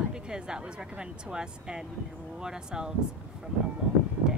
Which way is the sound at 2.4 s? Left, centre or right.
Centre.